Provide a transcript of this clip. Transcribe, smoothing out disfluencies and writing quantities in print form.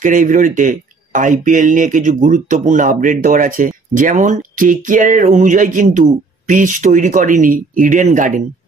এই ভিডিওটিতে আইপিএল নিয়ে কিছু গুরুত্বপূর্ণ আপডেট দেওয়ার আছে। যেমন কেকেআর এর অনুযায়ী কিন্তু পিচ তৈরি করেনি ইডেন গার্ডেন।